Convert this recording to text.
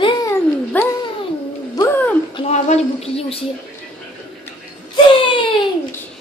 Bam, bang, boum. On va avoir les boucliers aussi. Think.